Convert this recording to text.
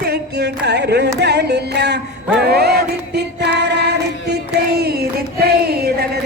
കരുതലില്ല. ഓ ദിത്തിത്താരാദിത്തിത്തൈ ദിത്തൈ.